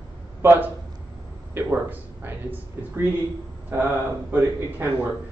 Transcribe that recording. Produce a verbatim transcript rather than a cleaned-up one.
But it works, right? It's, it's greedy, um, but it, it can work.